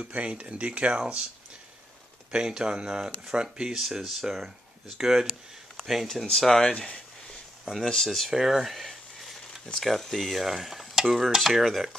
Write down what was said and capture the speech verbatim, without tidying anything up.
Paint and decals. The paint on uh, the front piece is, uh, is good. Paint inside on this is fair. It's got the uh, louvers here that